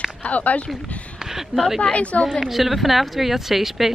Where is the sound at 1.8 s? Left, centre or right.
Left.